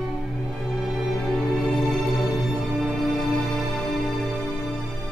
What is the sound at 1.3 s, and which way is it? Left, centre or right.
Music, centre.